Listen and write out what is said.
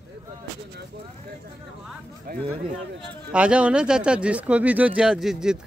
आ जाओ ना चाचा, जिसको भी जो।